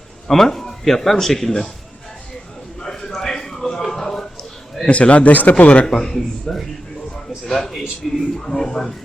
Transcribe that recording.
Ama fiyatlar bu şekilde. Mesela desktop olarak baktığımızda mesela HP'nin normal.